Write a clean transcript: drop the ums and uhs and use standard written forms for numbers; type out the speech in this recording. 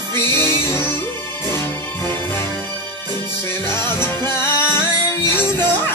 Feel. Said all the time, you know.